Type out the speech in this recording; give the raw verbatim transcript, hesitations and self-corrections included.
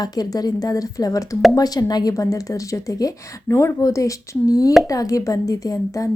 ಹಾಕಿರೋದ್ರಿಂದ ಅದರ ಫ್ಲವರ್ ತುಂಬ ಚೆನ್ನಾಗಿ ಬಂದಿರ್ತದ್ರ ಜೊತೆಗೆ ನೋಡ್ಬೋದು ಎಷ್ಟು ನೀಟಾಗಿ ಬಂದಿದೆ ಅಂತ.